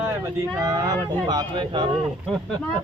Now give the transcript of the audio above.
สวัสดีครับ ผมฝากด้วยครับ มา